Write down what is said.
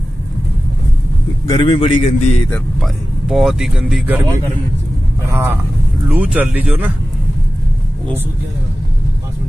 गर्मी बड़ी गंदी है इधर, बहुत ही गंदी गर्मी। हाँ, लू चल रही जो ना वो।